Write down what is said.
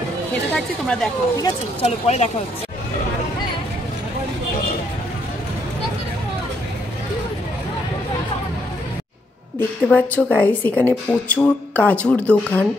খেতে থাকছি, তোমরা দেখো, ঠিক আছে? চলো পরে দেখা হচ্ছে। দেখতে পাচ্ছ গাইস, এখানে প্রচুর কাজুর দোকান।